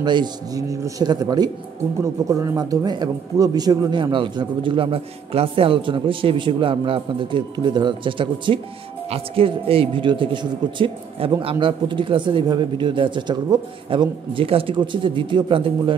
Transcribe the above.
আমরা এই জিনিসগুলো শেখাতে পারি, কোন কোন উপকরণের মাধ্যমে, এবং পুরো বিষয়গুলো নিয়ে আমরা আলোচনা করব। যেগুলো আমরা ক্লাসে আলোচনা করি সেই বিষয়গুলো আমরা আপনাদেরকে তুলে ধরার চেষ্টা করছি। আজকের এই ভিডিও থেকে শুরু করছি এবং আমরা প্রতিটি ক্লাসের এইভাবে ভিডিও দেওয়ার চেষ্টা করব। এবং যে কাজটি করছি যে দ্বিতীয় প্রান্তিক মূল্যায়ন।